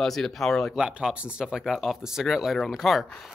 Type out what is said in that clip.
Allows you to power like laptops and stuff like that off the cigarette lighter on the car.